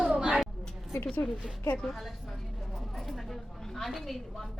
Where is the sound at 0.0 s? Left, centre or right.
Right.